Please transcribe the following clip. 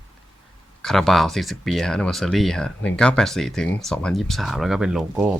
คาราบาว 40 ปีฮะ Anniversary ฮะ 1984 ถึง 2023 แล้วก็เป็นโลโก้